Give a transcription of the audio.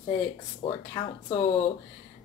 Fix or counsel.